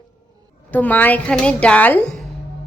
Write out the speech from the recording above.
তো মা এখানে ডাল।